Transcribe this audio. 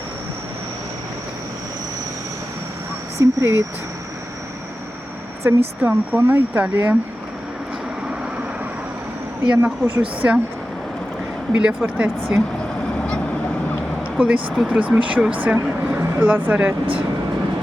Всім привіт! Це місто Анкона, Італія. Я знаходжуся біля фортеці. Колись тут розміщувався лазарет.